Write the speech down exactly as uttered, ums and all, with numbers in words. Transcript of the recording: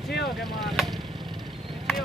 پچھے ہو کے مار۔